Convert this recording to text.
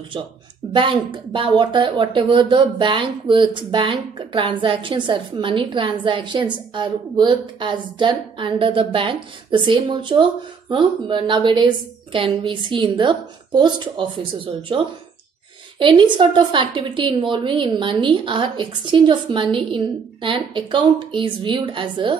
Also. Bank, whatever the bank works, bank transactions or money transactions are work as done under the bank. The same also nowadays can we see in the post offices also. Any sort of activity involving in money or exchange of money in an account is viewed as a